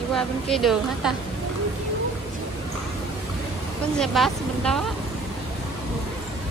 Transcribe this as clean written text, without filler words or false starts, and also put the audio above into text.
Qua bên kia đường hả ta? Có xe bus bên đó.